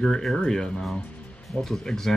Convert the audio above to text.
Area now. What with